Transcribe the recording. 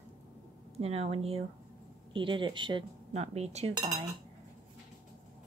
You know, when you eat it, it should not be too fine.